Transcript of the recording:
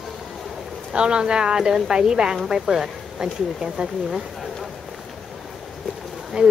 เรากำลังจะเดินไปที่แบงค์ไปเปิดบัญชีกันสักทีนะ